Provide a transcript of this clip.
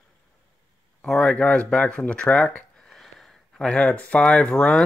Alright guys, back from the track. I had 5 runs.